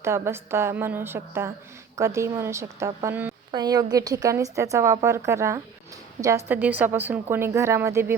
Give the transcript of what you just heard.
बसता म्हणू शकता, कधीही म्हणू शकता, पण योग्य ठिकाणीच त्याचा वापर करा. जास्त दिवसापासून कोणी घरामध्ये.